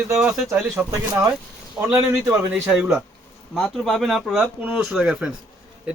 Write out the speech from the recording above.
দেওয়া আছে, চাইলে সব থেকে না হয় অনলাইনে নিতে পারবেন। এই শাড়িগুলো মাত্র পাবেন আপনারা 1500 টাকার ফ্রেন্ডস।